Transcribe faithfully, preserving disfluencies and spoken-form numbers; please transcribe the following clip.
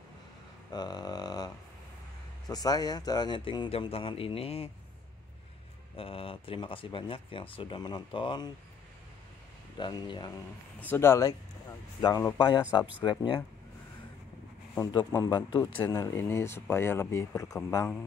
Uh, selesai ya cara nyeting jam tangan ini. Uh, terima kasih banyak yang sudah menonton dan yang sudah like. Jangan lupa ya subscribe-nya untuk membantu channel ini supaya lebih berkembang.